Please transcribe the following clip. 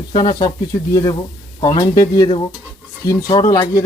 ডিসক্রিপশানে সব কিছু দিয়ে দেবো, কমেন্টে দিয়ে দেবো, স্ক্রিনশটও লাগিয়ে।